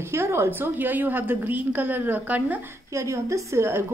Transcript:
Here also, here you have the green color kanna, here you have the